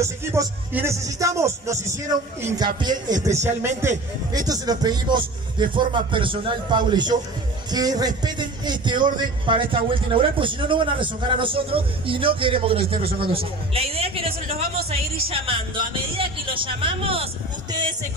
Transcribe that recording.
Equipos y necesitamos, nos hicieron hincapié especialmente, esto se los pedimos de forma personal, Paula y yo, que respeten este orden para esta vuelta inaugural, porque si no, no van a rezongar a nosotros y no queremos que nos estén rezongando nosotros. La idea es que nosotros los vamos a ir llamando. A medida que los llamamos, ustedes se